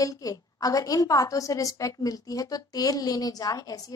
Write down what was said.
के अगर इन बातों से रिस्पेक्ट मिलती है तो तेल लेने जाए ऐसी।